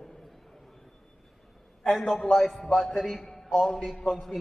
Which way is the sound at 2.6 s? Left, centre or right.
Centre.